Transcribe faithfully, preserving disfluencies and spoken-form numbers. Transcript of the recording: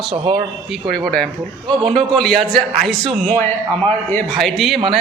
চহৰ কি কৰিব ডেমফুল। অ' বন্ধুসকল, ইয়াত যে আহিছোঁ মই, আমাৰ এই ভাইটি মানে।